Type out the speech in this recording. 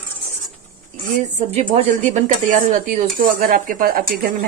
ये सब्जी बहुत जल्दी बनकर तैयार हो जाती है दोस्तों। अगर आपके पास, आपके घर में।